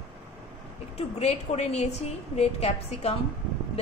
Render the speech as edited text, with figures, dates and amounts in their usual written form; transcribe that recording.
একটু গ্রেট করে নিয়েছি রেড ক্যাপসিকাম।